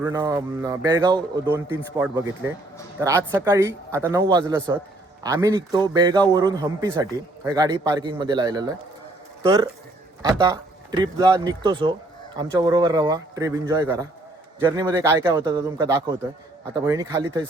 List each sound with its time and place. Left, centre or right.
0.0 s a man's voice: centre